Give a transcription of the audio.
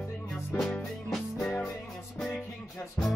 And sleeping and staring and speaking just.